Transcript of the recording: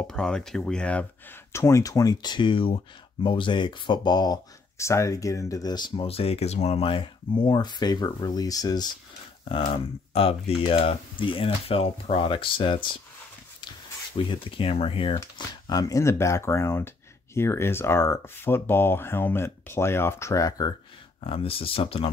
Product here we have 2022 Mosaic Football. Excited to get into this. Mosaic is one of my more favorite releases of the NFL product sets. We hit the camera here. In the background, here is our football helmet playoff tracker. This is something I'm